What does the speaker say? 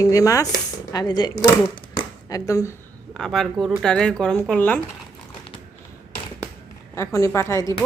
চিংড়ি মাছ আর এই যে গরু, একদম আবার গরুটারে গরম করলাম, এখনই পাঠাই দিব।